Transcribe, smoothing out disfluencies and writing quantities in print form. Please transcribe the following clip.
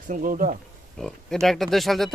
গরুটা। এটা একটা দেশাল জাতের।